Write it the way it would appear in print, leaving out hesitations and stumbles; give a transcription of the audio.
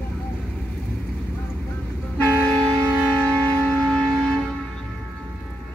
(no speech)